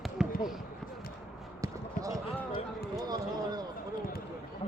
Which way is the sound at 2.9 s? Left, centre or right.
Centre.